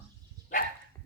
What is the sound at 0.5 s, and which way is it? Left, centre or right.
Dog, left.